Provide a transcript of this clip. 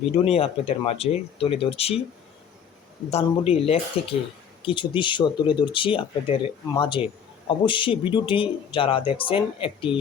Video নিয়ে আপনাদের মাঝে তুলে ধরছি। ধানমন্ডি লেক থেকে কিছু দৃশ্য তুলে ধরছি আপনাদের মাঝে। অবশ্যই ভিডিওটি যারা দেখছেন একটি।